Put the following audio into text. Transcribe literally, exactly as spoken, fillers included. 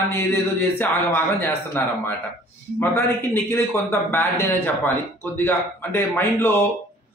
ఏదేదో చేసి ఆగమాగం చేస్తున్నారన్నమాట. మొత్తానికి నిఖిల్ కొంత బ్యాడ్ అనే చెప్పాలి. కొద్దిగా అంటే మైండ్లో.